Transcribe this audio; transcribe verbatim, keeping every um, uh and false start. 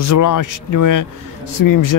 Ozvláštňuje svým, že.